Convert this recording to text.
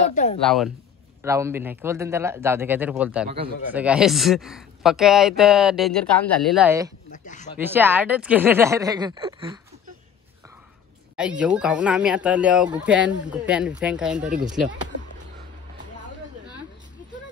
रावण रावण बी नाही बोलतो ना त्याला, जाऊ दे, काहीतरी बोलतात. गाईस, पक्का इथं डेंजर काम झालेलं आहे. विषय आर्टच केले डायरेक्ट. जेऊ खाऊन आम्ही आता आलो गुफ्यान गुफ्यान बिफ्यान काय तरी घुसलो.